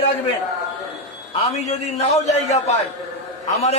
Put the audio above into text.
রাখবেন, আমি যদি নাও জায়গা পাই, আমার।